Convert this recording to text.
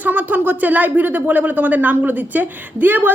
সমর্থন করছে, লাইভ ভিডিওতে বলে বলে তোমাদের নামগুলো দিচ্ছে, দিয়ে।